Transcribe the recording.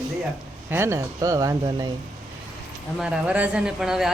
હે ને, તો વાંધો નહીં. અમારા વરાજાને પણ હવે.